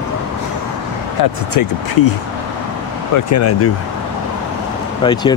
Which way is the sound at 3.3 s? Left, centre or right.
Left.